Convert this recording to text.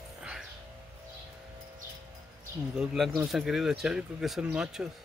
Los dos blancos no se han querido echar, yo creo que son machos.